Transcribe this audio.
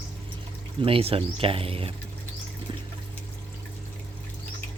ไม่สนใจครับ